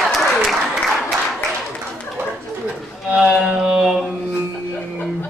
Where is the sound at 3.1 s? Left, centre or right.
Centre.